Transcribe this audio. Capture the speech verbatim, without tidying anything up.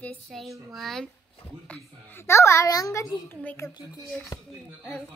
The same one. No, I'm going to make a video.